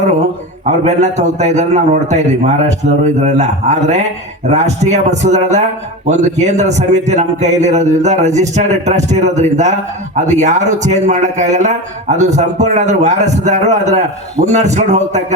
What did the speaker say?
ಅವ್ರ ಬೆನ್ನತ್ತಿ ಹೋಗ್ತಾ ಇದ್ದಾರೆ, ನಾವು ನೋಡ್ತಾ ಇದ್ವಿ ಮಹಾರಾಷ್ಟ್ರದವರು ಇದರೆಲ್ಲ. ಆದರೆ ರಾಷ್ಟ್ರೀಯ ಬಸವದಳದ ಒಂದು ಕೇಂದ್ರ ಸಮಿತಿ ನಮ್ಮ ಕೈಯಲ್ಲಿರೋದ್ರಿಂದ, ರಿಜಿಸ್ಟರ್ಡ್ ಟ್ರಸ್ಟ್ ಇರೋದ್ರಿಂದ ಅದು ಯಾರು ಚೇಂಜ್ ಮಾಡೋಕ್ಕಾಗಲ್ಲ. ಅದು ಸಂಪೂರ್ಣ ಅದ್ರ ವಾರಸುದಾರರು ಅದರ ಮುನ್ನಡೆಸ್ಕೊಂಡು ಹೋಗ್ತಕ್ಕ.